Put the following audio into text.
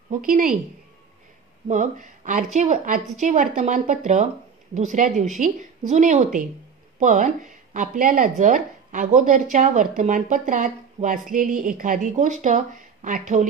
हो की नाही? मग आजचे वर्तमानपत्र दुसऱ्या दिवशी जुने होते, पण आपल्याला जर अगोदरच्या वर्तमानपत्रात वाचलेली एखादी गोष्ट आठवली.